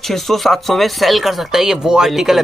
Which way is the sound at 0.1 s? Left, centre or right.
Centre.